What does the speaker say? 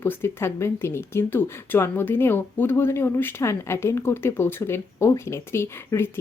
উপস্থিত থাকবেন তিনি, কিন্তু জন্মদিনেও উদ্বোধনী অনুষ্ঠান অ্যাটেন্ড করতে পৌঁছলেন অভিনেত্রী।